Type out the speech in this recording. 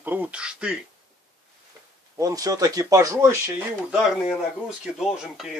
Прут штырь. Он все-таки пожестче и ударные нагрузки должен передавать.